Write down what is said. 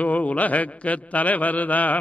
உலகுக்கு தலைவர்தாம்.